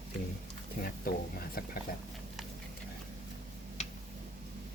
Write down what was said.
จึงชะงักโตมาสักพักแล้ว